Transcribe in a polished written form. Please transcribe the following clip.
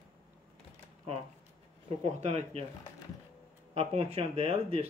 Ó, tô cortando aqui, ó, a pontinha dela e deixo.